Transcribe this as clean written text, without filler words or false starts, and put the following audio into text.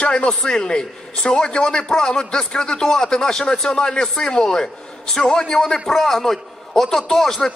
Сильний. Сьогодні вони прагнуть дискредитувати наші національні символи. Сьогодні вони прагнуть ототожнити.